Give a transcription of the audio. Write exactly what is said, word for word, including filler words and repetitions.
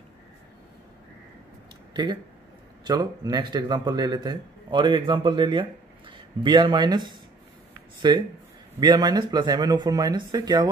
ठीक है, चलो नेक्स्ट एग्जांपल ले लेते हैं। और एक एग्जांपल ले लिया, B are minus से B R minus plus M N O four minus से क्या हुआ?